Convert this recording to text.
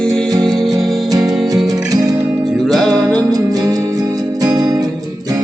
ที่เรานั้นมี ให้กัน